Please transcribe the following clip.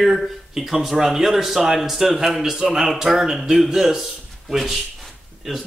He comes around the other side instead of having to somehow turn and do this, which is